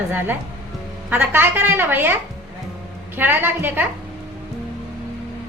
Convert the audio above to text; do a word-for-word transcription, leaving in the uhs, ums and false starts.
झालाय. आता काय करायला भैया? खेळायला लागले का?